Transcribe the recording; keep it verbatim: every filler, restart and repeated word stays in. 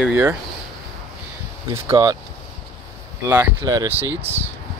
Interior, we've got black leather seats.